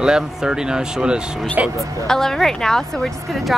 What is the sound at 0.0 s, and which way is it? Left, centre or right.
Speech, centre.